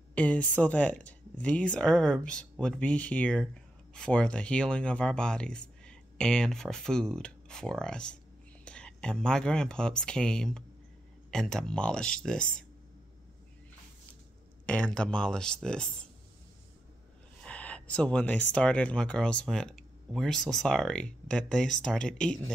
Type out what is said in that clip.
Is so that these herbs would be here for the healing of our bodies and for food for us. And my grandpups came and demolished this. And demolished this. So when they started, my girls went, "We're so sorry that they started eating